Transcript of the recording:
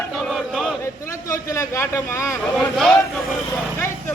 రైతులతో ఘాటమా?